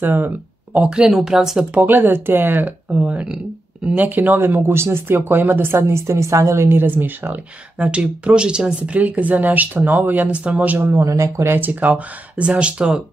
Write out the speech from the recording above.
okrenu u pravcu da pogledate neke nove mogućnosti o kojima do sad niste ni sanjali ni razmišljali. Znači, pružit će vam se prilika za nešto novo, jednostavno može vam ono neko reći kao zašto